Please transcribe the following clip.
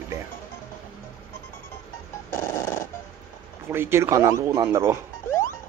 これいけるかな、どうなんだろう。